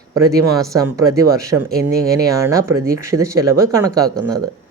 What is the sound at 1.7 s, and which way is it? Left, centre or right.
Speech, right.